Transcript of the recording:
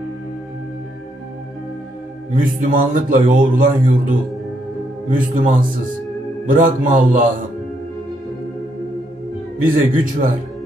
Müslümanlıkla yoğrulan yurdu Müslümansız bırakma Allah'ım. Bize güç ver.